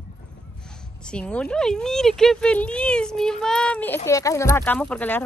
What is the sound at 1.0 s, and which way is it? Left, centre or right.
Speech, centre.